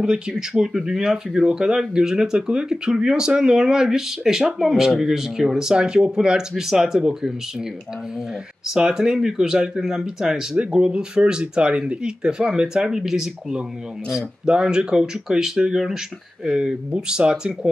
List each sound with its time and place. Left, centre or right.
0.0 s speech: centre
8.6 s speech: centre